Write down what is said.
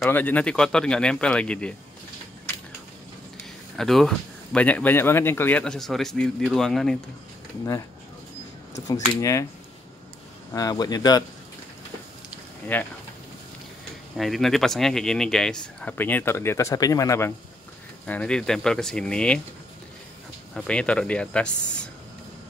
Kalau nggak nanti kotor, nggak nempel lagi dia. Aduh, banyak banyak banget yang kelihatan aksesoris di ruangan itu. Nah, itu fungsinya, nah, buat nyedot. Ya. Nah, ini nanti pasangnya kayak gini guys. HP-nya ditaruh di atas. HP-nya mana bang? Nah, nanti ditempel ke sini. HP-nya taruh di atas.